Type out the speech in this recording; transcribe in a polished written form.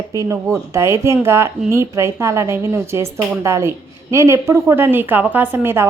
చెప్పి నువ్వు ధైర్యంగా నీ ప్రయత్నాలు అనేవి నువ్వు చేస్తూ ఉండాలి. నేను ఎప్పుడు కూడా నీకు అవకాశం మీద.